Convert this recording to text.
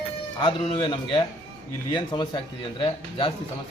ಆದ್ರೂ ನಮಗೆ ಇಲ್ಲಿ ಏನು ಸಮಸ್ಯೆ ಆಗ್ತಿದೆ ಅಂದರೆ ಜಾಸ್ತಿ ಸಮಸ್ಯೆ.